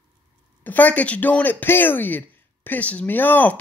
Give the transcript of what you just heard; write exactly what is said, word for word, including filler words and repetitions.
The fact that you're doing it, period, pisses me off.